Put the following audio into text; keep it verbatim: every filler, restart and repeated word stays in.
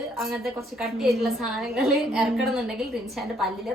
അങ്ങനത്തെ കുറച്ച് കട്ടിയായിട്ടുള്ള സാധനങ്ങൾ ഇറക്കണം എന്നുണ്ടെങ്കിൽ റിൻഷാന്റെ പല്ലിലെ.